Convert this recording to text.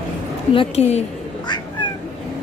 Lakki.